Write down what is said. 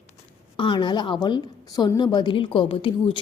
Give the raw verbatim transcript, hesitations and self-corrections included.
ஆனால் அவள் சொன்ன பதிலில் கோபத்தின் உச்சி.